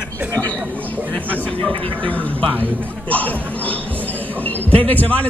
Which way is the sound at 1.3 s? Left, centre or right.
Left.